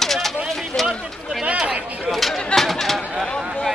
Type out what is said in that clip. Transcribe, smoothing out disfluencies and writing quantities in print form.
Heavy bucket to the back.